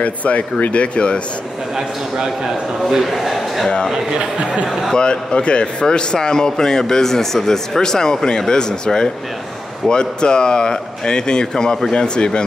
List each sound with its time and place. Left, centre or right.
0.0 s speech: left
0.9 s speech: left
3.0 s a man's voice: centre
4.9 s a man's voice: left